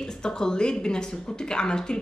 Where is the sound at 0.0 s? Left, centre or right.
Left.